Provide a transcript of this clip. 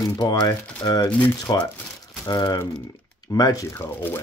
By New Type Magica or whatever.